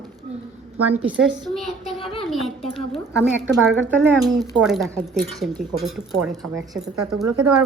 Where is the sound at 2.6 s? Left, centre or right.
Centre.